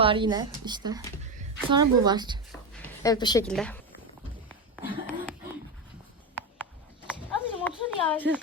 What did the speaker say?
Var yine işte. Sonra bu var. Evet, bu şekilde. Ablacığım otur ya.